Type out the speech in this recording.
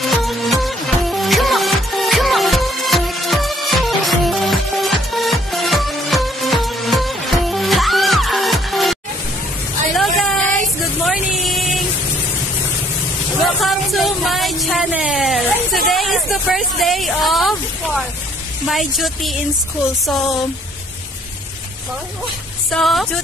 Come on, come on. Hello guys! Good morning! Welcome to my channel. Today is the first day of my duty in school. So